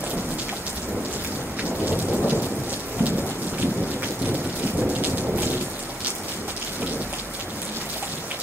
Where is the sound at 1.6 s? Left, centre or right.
Right.